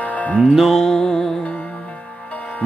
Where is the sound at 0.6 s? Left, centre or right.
Centre.